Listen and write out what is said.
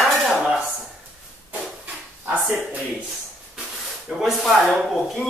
Argamassa. AC3. Eu vou espalhar um pouquinho.